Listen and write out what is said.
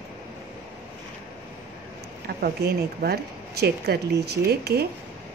आप अगेन एक बार चेक कर लीजिए कि।